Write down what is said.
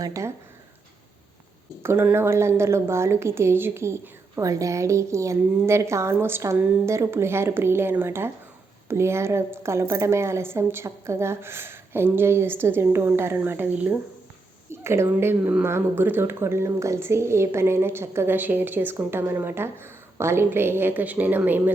ఇక్కడున్న వాళ్ళందరిలో బాలుకి, తేజుకి, వాళ్ళ డాడీకి అందరికీ ఆల్మోస్ట్ అందరూ పులిహోర ప్రియులే అనమాట. పులిహోర కలపడమే ఆలస్యం, చక్కగా ఎంజాయ్ చేస్తూ తింటూ ఉంటారనమాట వీళ్ళు. ఇక్కడ ఉండే మా ముగ్గురు తోటికోడళ్ళం కలిసి ఏ పనైనా చక్కగా షేర్ చేసుకుంటామన్నమాట. వాళ్ళ ఇంట్లో ఏ అకేషన్ అయినా మేము.